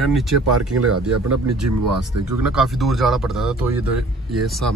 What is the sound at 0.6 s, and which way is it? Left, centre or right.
Speech, right.